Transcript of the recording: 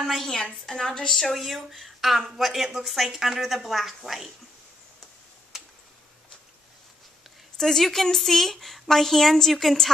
On my hands, and I'll just show you what it looks like under the black light. So as you can see, my hands, you can tell.